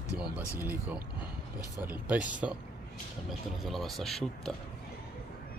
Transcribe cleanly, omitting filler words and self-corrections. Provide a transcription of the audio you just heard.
Ottimo basilico per fare il pesto, per metterlo sulla pasta asciutta.